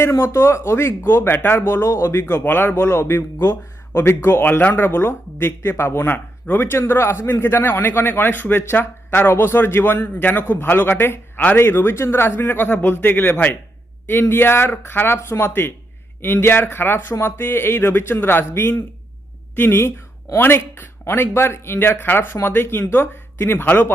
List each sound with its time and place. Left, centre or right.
0.0 s speech: left